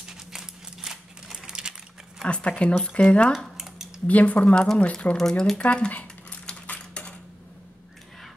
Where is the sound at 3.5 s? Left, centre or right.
Centre.